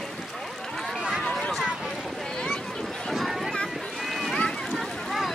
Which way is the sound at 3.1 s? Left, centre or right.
Centre.